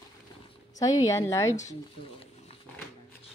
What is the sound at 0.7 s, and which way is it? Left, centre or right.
Speech, centre.